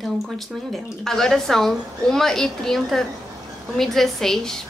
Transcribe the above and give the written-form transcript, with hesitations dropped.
Então continuem vendo. Agora são 1h30, 1h16.